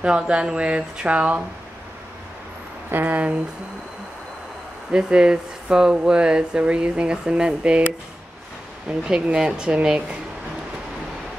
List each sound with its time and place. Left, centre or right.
0.0 s speech: centre
2.9 s speech: right
4.9 s speech: centre